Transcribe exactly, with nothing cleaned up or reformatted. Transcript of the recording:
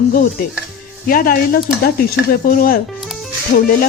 होते. या डाळीला सुद्धा टिश्यू पेपरवर ठेवलेल्या.